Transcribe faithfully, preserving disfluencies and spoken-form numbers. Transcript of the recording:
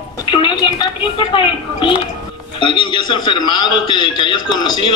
Me siento triste por el COVID. ¿Alguien ya se ha enfermado que, que hayas conocido?